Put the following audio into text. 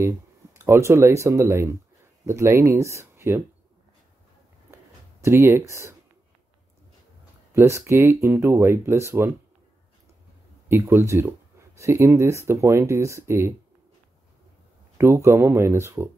Also lies on the line. That line is here 3x plus k into y plus 1 equals 0. See, in this the point is A 2 comma minus 4.